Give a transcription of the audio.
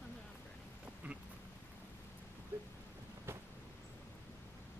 Ones are not burning.